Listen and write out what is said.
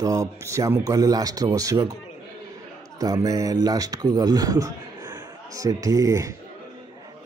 ତ ସେ ଆମକୁ କହିଲେ ଲାଷ୍ଟରେ ବସିବାକୁ, ତ ଆମେ ଲାଷ୍ଟକୁ ଗଲୁ ସେଠି।